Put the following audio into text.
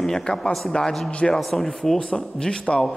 Minha capacidade de geração de força distal.